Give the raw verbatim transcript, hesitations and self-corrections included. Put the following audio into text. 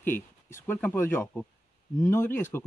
Che su quel campo da gioco non riesco.